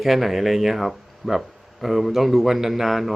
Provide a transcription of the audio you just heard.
แค่ไหนอะไรเงี้ยครับแบบเออมันต้องดูกันนานๆหน่อย